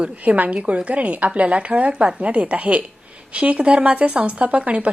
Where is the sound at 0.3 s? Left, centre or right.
Right.